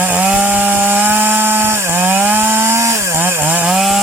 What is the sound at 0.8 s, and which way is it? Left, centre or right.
Wood, right.